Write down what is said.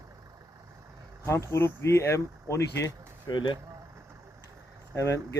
Hunt Grup VM12 şöyle hemen.